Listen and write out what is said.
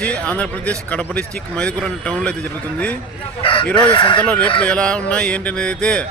Andhra Pradesh Kadapa district Mydukur అనే టౌన్లో అయితే జరుగుతుంది. ఈరోజు సంతలో రేట్లు ఎలా ఉన్నాయి ఏంటి అనేది అయితే.